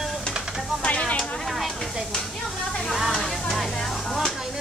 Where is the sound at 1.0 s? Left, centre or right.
Left.